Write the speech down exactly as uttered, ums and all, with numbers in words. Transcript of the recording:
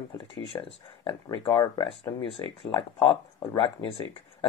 Politicians and regard Western music like pop or rock music.